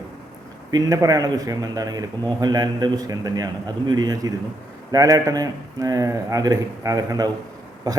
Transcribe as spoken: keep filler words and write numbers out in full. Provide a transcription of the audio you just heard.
പിന്നെ പറയാനുള്ള വിഷയം എന്താണെങ്കിൽ ഇപ്പോൾ മോഹൻലാലിന്റെ വിഷയം തന്നെയാണ്. അതും വീഡിയോ ഞാൻ ചെയ്തിരുന്നു. ലാലേട്ടന് ആഗ്രഹി ആഗ്രഹം ഉണ്ടാവും.